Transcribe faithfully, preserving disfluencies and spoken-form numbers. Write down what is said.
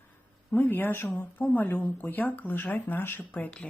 Ми в'яжемо по малюнку, як лежать наші петлі.